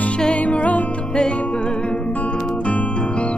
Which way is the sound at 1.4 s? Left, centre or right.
Left.